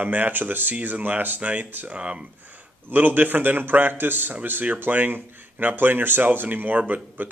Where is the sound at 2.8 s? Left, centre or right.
Right.